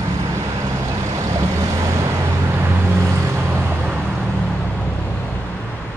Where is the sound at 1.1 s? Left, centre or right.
Right.